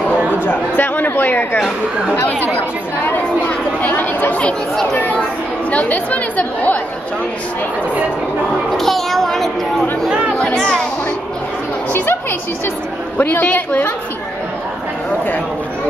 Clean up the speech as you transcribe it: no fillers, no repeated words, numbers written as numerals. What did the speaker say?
Good job. Is that one a boy or a girl? That one's a girl. It's okay. No, this one is a boy. Okay, I want a girl. You want a girl? She's okay. She's just. What do you think, Lou? Comfy. Okay.